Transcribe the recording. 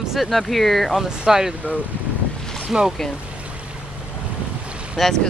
I'm sitting up here on the side of the boat, smoking. That's because